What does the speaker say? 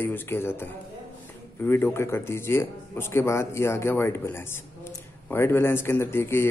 Use किया जाता है। विविड ओके कर दीजिए। उसके बाद ये आ गया white balance. White balance के अंदर देखिए।